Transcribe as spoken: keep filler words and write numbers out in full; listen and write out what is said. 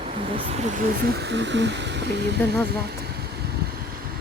Десь приблизно в квітні приїде назад.